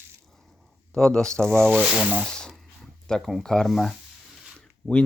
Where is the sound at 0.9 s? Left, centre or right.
Centre.